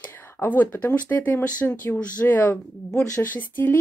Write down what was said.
Вот, потому что этой машинке уже больше 6 лет.